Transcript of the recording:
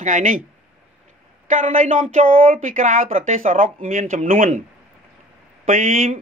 ថ្ងៃនេះ។ ករណីនាំចូលពីក្រៅប្រទេសសរុបមានចំនួន